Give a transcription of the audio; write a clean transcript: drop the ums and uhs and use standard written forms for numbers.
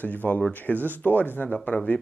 De valor de resistores, né? Dá para ver.